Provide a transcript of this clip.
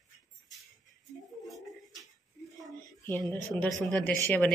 ये अंदर सुंदर सुंदर दृश्य बने।